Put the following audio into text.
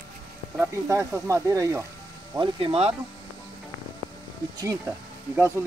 Para pintar essas madeiras aí, ó. Óleo queimado e tinta e gasolina.